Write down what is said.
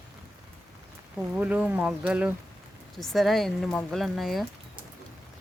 పువ్వులు మొగ్గలు చూసారా ఎన్ని మొగ్గలు ఉన్నాయో.